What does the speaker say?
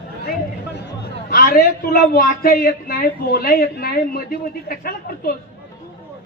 अरे, तुला वाचा येत नाही, बोला येत नाही, मध्ये मध्ये कशाला करतोस?